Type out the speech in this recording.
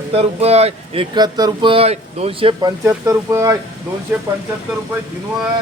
रुपये, 71 रुपये, 275 रुपये, 275 रुपये तीनवर.